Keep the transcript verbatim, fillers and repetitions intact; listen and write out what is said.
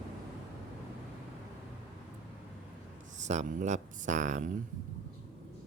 สำหรับสาม